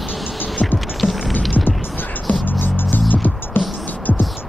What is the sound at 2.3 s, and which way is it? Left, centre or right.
Music, left.